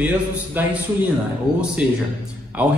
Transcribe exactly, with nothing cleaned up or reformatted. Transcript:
Mesmos da insulina, ou seja, ao